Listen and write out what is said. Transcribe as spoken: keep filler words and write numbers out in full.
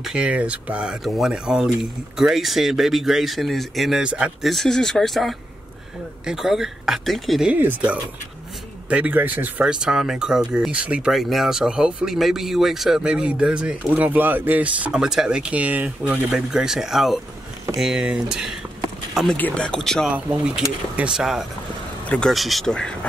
Appearance by the one and only Grayson. Baby Grayson is in us. I, this is his first time What? In Kroger? I think it is though. Baby Grayson's first time in Kroger. He sleep right now, so hopefully maybe he wakes up, maybe he doesn't. We're gonna vlog this. I'm gonna tap back in. We're gonna get baby Grayson out, and I'm gonna get back with y'all when we get inside the grocery store.